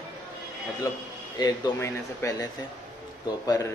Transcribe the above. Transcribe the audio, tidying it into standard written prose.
मतलब 1-2 महीने से पहले से। तो पर।